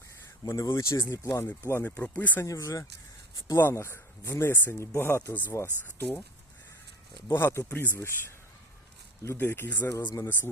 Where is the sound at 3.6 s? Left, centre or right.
Left.